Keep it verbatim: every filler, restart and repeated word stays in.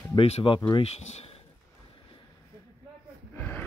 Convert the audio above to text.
Base of operations.